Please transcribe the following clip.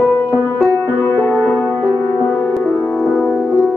(no speech)